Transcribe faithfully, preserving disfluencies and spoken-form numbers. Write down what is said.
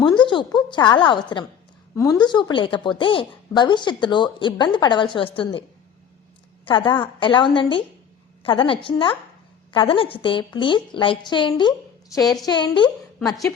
ముందు చూపు చాలా అవసరం. ముందు చూపు లేకపోతే భవిష్యత్తులో ఇబ్బంది పడవలసి వస్తుంది. కథ ఎలా ఉందండి? కథ నచ్చిందా? కథ నచ్చితే ప్లీజ్ లైక్ చేయండి, షేర్ చేయండి, మర్చి.